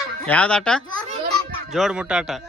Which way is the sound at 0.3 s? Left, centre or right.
Centre.